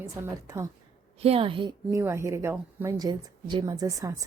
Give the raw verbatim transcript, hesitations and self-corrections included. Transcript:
समर्थ. हे आहे न्यू अहिरगाव, म्हणजेच जे माझं सासर.